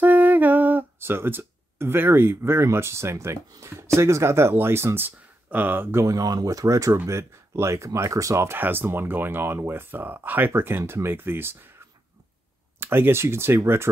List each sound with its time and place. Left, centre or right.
0.0 s speech: right
5.9 s speech: right
12.7 s speech: right